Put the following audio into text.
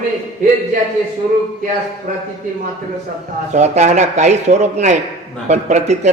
हेच ज्याचे स्वरूप त्यास प्रतिती मात्र सत्ता असते. स्वतःला काही स्वरूप नाही, पण प्रतिती.